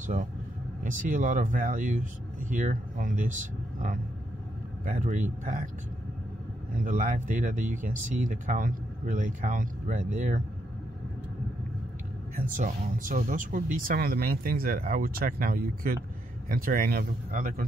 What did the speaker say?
So you can see a lot of values here on this battery pack, and the live data that you can see, the count, relay count right there, and so on. So those would be some of the main things that I would check. Now you could enter any of the other